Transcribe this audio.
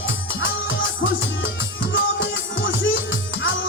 আল্লাহ খুশি, নবী খুশি।